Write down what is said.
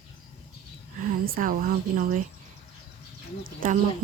อาหารเช้าเฮาพี่น้องเอ้ย ตำบัก